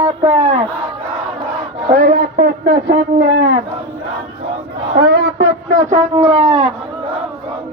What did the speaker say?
ঢাকা। এই আপোষ সংগ্রাম, এই আপোষ সংগ্রাম।